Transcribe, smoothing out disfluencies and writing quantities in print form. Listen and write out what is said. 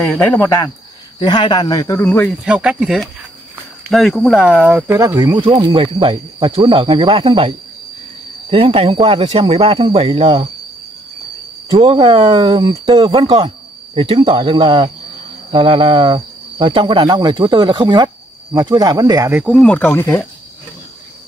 Đấy là một đàn. Thì hai đàn này tôi nuôi theo cách như thế. Đây cũng là tôi đã gửi mũ chúa 10 tháng 7 và chúa nở ngày 13 tháng 7. Thế ngày hôm qua tôi xem 13 tháng 7 là chúa tơ vẫn còn, để chứng tỏ rằng là trong cái đàn ong này chúa tơ là không bị mất mà chúa già vẫn đẻ, thì cũng một cầu như thế.